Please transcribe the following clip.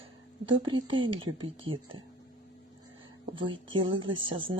Добрий день, любі діти! Ви ділилися з